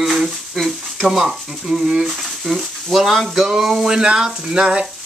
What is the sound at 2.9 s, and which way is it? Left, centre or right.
Speech, centre.